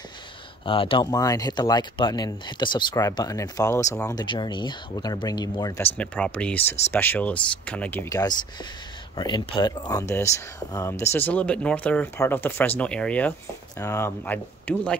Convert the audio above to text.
Don't mind, hit the like button and hit the subscribe button and follow us along the journey. We're going to bring you more investment properties, specials, kind of give you guys our input on this. This is a little bit norther part of the Fresno area. I do like